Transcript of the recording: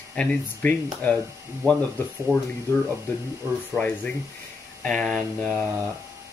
And it's being one of the four leader of the New Earth Rising, and.